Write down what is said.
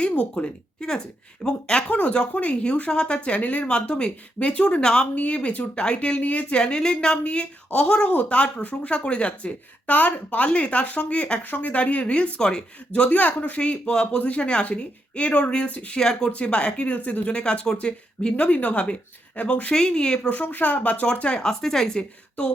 মুখ খোলেনি, ঠিক আছে? এবং এখনও যখন এই হিউ সাহা তার চ্যানেলের মাধ্যমে বেচুর নাম নিয়ে, বেচুর টাইটেল নিয়ে, চ্যানেলের নাম নিয়ে অহরহ তার প্রশংসা করে যাচ্ছে, তার পারলে তার সঙ্গে একসঙ্গে দাঁড়িয়ে রিলস করে, যদিও এখনও সেই পজিশনে আসেনি, এর ওর রিলস শেয়ার করছে বা একই রিলসে দুজনে কাজ করছে ভিন্ন ভিন্নভাবে, এবং সেই নিয়ে প্রশংসা বা চর্চায় আসতে চাইছে। তো।